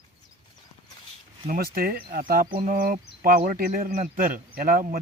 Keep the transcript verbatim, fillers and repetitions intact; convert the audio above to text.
नमस्ते. आता आपण power tiller नंतर याला.